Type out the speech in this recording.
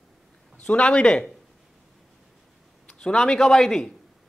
Tsunami day, tsunami कब आई थी?